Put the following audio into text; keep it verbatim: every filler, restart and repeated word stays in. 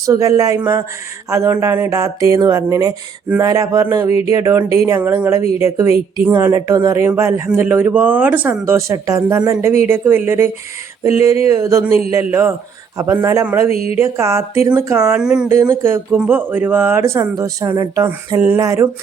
സുഖമില്ലായ്മ അതുകൊണ്ടാണ് ഇടാത്തതെന്ന് പറഞ്ഞിനെ. എന്നാലും അപ്പോൾ പറഞ്ഞു വീഡിയോ ഇടോണ്ടി, ഞങ്ങൾ നിങ്ങളെ വീഡിയോക്ക് വെയിറ്റിംഗ് ആണ് കേട്ടോ എന്ന് പറയുമ്പോൾ അൽഹംദുലില്ലാ ഒരുപാട് സന്തോഷം കേട്ടോ. എന്താണ് എന്റെ വീഡിയോക്ക് വലിയൊരു വലിയൊരു ഇതൊന്നും ഇല്ലല്ലോ. അപ്പം എന്നാലും നമ്മളെ വീഡിയോ കാത്തിരുന്ന് കാണുന്നുണ്ട് എന്ന് കേൾക്കുമ്പോൾ ഒരുപാട് സന്തോഷമാണ് കേട്ടോ. എല്ലാവരും.